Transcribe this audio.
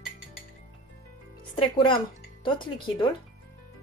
Strecurăm tot lichidul.